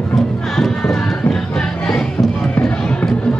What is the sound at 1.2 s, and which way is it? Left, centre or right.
Music, left.